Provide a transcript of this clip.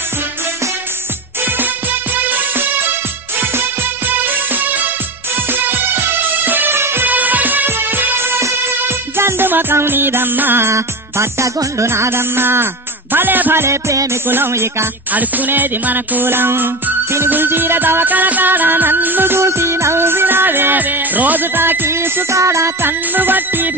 గండు ముఖం నీదమ్మా, బట్టగుండు నాదమ్మా, భలే భలే ప్రేమికులం ఇక అడుక్కునేది మన కులం. తినుగులు చీర దవకల కాడ నన్ను చూసి నవ్వినావే, రోజు టాకీసు కాడ కన్ను బట్టి.